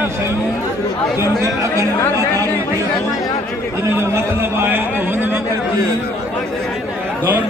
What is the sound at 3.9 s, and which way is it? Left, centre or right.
A man's voice, right.